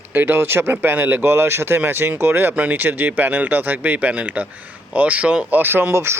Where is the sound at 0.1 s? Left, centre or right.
Right.